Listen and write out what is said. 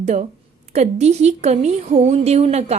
कधीही कमी होऊन देऊ नका.